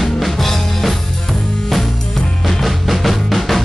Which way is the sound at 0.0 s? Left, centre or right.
Centre.